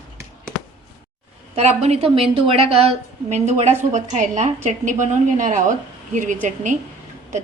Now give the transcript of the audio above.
तर आपण इथं मेंदूवडासोबत खायला चटणी बनवून घेणार आहोत, हिरवी चटणी. तर.